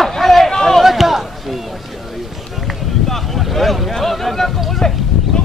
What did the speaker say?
Sí, gracias a Dios.